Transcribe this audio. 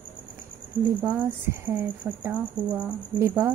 लिबास है फटा हुआ, लिबास।